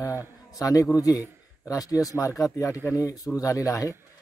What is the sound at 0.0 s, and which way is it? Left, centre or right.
A man's voice, left.